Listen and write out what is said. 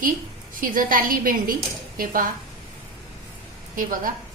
की शिजत आली भेंडी. हे पहा, हे बघा.